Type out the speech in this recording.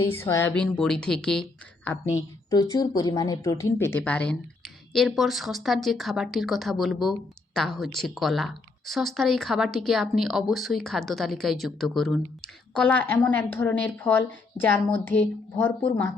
এই সয়াবিন বড়ি থেকে আপনি প্রচুর পরিমাণে প্রোটিন পেতে পারেন। এরপর সস্তার যে খাবারটির কথা বলবো তা হচ্ছে কলা। সস্তার এই খাবারটিকে আপনি অবশ্যই খাদ্য তালিকায় যুক্ত করুন। কলা এমন এক ধরনের ফল যার মধ্যে ভরপুর মাত্রায়।